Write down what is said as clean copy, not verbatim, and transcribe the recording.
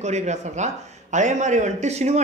Choreographer தான். அதே மாதிரி வந்துட்டு சினிமா.